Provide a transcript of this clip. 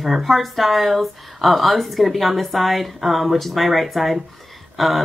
Different part styles. Obviously it's going to be on this side, which is my right side.